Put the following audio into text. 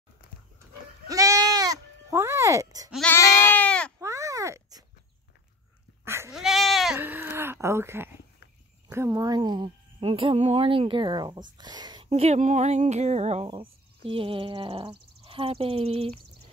What? What? Okay. Good morning. Good morning, girls. Good morning, girls. Yeah. Hi, babies.